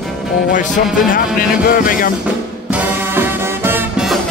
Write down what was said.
Always something happening in Birmingham.